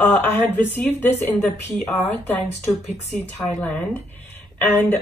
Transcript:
I had received this in the PR thanks to Pixi Thailand, and